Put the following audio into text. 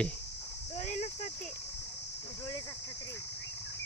डोळे नसतात ते, डोळेच असतात रे.